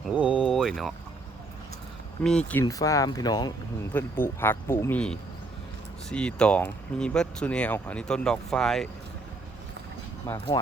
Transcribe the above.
โอ้ยเนาะ มีกินฟาร์มพี่น้องเพิ่นปลูกผักปลูกมี ซีตองมีเบิดซุแนว อันนี้ต้นดอกฝ้าย มาฮอด